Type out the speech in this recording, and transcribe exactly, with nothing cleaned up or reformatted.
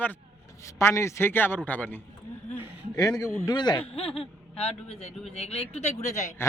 আবার পানি সেকে আবার উঠা পানি, এখানে কি ডুবে যায়? হ্যাঁ, ডুবে যায়, ডুবে যায়, এগুলো একটুতে ঘুরে যায়।